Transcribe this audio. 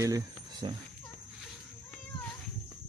Все.